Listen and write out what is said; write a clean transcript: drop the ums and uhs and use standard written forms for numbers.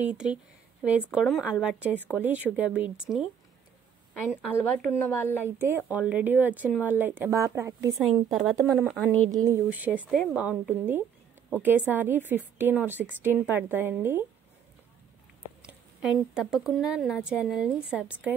3 3 వేసుకోవడం అలవాటు చేసుకోవాలి షుగర్ బీడ్స్ని. అండ్ అలవాటు ఉన్న వాళ్ళైతే, ఆల్రెడీ వచ్చిన వాళ్ళైతే బాగా ప్రాక్టీస్ అయిన తర్వాత మనం ఆ నీడిల్ని యూజ్ చేస్తే బాగుంటుంది. ఒకేసారి 15 are 16 పడతాయండి. అండ్ తప్పకుండా నా ఛానల్ని సబ్స్క్రైబ్.